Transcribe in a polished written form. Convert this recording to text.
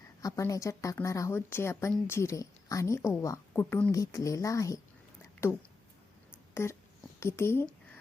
आपण याच्यात टाकणार आहोत जे आपण जिरे आणि ओवा कुटून घेतलेला आहे तो. तर किती?